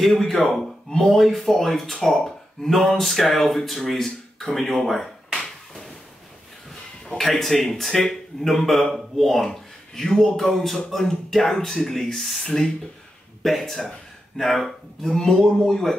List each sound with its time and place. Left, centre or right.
0.0 s speech: centre
4.6 s a sound: centre
7.1 s speech: centre
12.4 s speech: centre
13.4 s speech: centre